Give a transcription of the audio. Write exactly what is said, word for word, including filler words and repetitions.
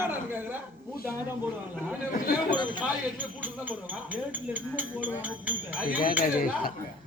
கேக்குற? பூட்டு அங்கே தான் போடுவாங்களா? ஏன் போடுவாங்க? சாவி எடுத்து பூட்டு தான் போடுவாங்க. கேட்ல சும்மா போடுவாங்க பூட்டை. அது எனக்கு தெரியாதா?